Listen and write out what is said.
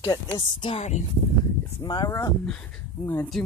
Get this started. It's my run. I'm gonna do